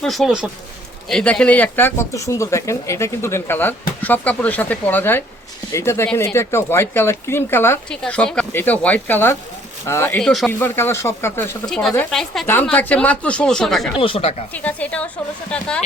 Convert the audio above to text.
1600। এই দেখেন, এই একটা কত সুন্দর দেখেন, এটা কিন্তু রেন কালার, সব কাপড়ের সাথে পরা যায়। এটা দেখেন, এটা একটা white colour, cream colour, সব এটা হোয়াইট কালার, এটা সিলভার কালার, সব কাপড়ের সাথে পরা যায়। দাম থাকছে মাত্র 1600 টাকা, 1600 টাকা। ঠিক আছে, এটাও 1600 টাকা।